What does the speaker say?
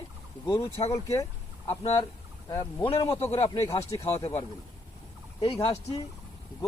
গরু ছাগলকে আপনার মনের মতো করে আপনি এই ঘাসটি খাওয়াতে পারবেন। এই ঘাসটি।